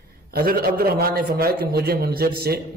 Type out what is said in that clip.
हज़रत अब्दुर्रहमान ने फरमाया कि मुझे मुंज़िर से।